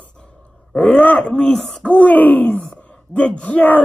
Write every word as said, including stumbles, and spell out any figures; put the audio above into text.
Let me squeeze the jelly.